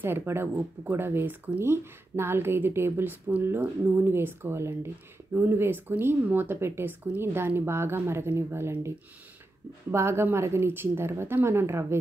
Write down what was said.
సరిపడా ఉప్పు కూడా వేసుకుని 4-5 టేబుల్ స్పూన్లు నూనె వేసుకోవాలండి. నూనె వేసుకుని మూత పెట్టేసుకుని దాన్ని బాగా మరగనివ్వాలండి. బాగా మరగనిచ్చిన తర్వాత మనం రవ్వ.